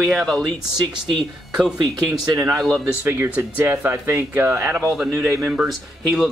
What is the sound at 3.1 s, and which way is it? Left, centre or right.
Speech, right.